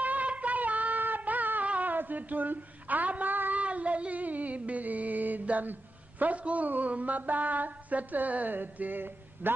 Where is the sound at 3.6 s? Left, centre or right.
Right.